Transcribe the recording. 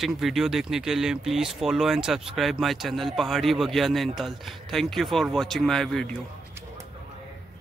Video देखने के लिए please follow and subscribe my channel Pahadi Bagiya Nainital. Thank you for watching my video.